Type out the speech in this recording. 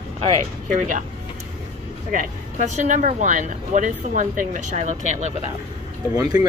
All right, here we go. Okay, question number 1. What is the one thing that Shyloh can't live without? The one thing